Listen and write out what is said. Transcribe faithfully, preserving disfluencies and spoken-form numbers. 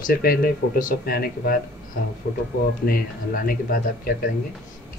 सबसे पहले फ़ोटोशॉप में आने के बाद फ़ोटो को अपने लाने के बाद आप क्या करेंगे।